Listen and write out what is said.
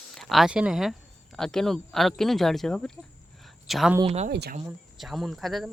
આ છે ને, હે, આ કેનું ઝાડ છે ખબર છે? જામુન આવે, જામુન. જામુન ખાધા તમે?